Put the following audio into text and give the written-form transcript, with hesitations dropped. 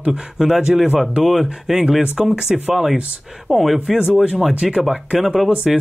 Andar de elevador em inglês. Como que se fala isso? Bom, eu fiz hoje uma dica bacana para vocês.